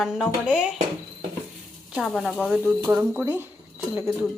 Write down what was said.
রান্নাঘরে চা বানাবো, আগে দুধ গরম করি, ছেলেকে দুধ।